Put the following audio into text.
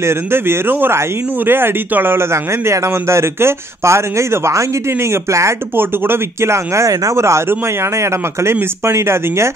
இருந்து வெறும் ஒரு 500 அடி தொலைவில் தாங்க இந்த இடம் வந்தா இருக்கு. பாருங்க, இதை வாங்கிட்டு நீங்க பிளாட் போட்டு கூட விற்கலாங்க. ஏன்னா ஒரு அருமையான இடம் மக்களே, மிஸ் பண்ணிடாதீங்க.